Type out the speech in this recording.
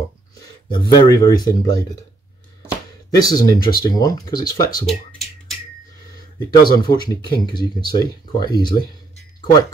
They're very, very thin bladed. This is an interesting one because it's flexible. It does unfortunately kink, as you can see, quite easily. Quite